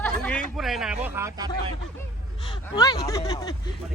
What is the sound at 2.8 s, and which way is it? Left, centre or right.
Speech, centre.